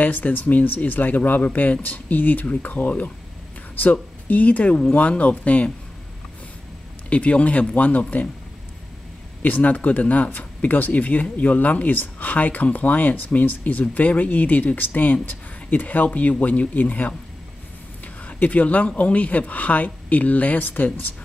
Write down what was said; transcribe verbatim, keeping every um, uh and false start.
Elastance means it's like a rubber band, easy to recoil. So either one of them, if you only have one of them, is not good enough, because if you, your lung is high compliance, means it's very easy to extend. It helps you when you inhale. If your lung only have high elastance,